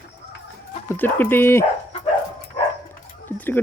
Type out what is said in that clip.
Muthukutty.